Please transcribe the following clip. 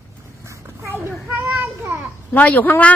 ใครอยู่ข้างล่างค่ะ ลอยอยู่ข้างล่าง